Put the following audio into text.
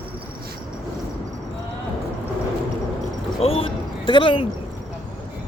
Oh, teka lang.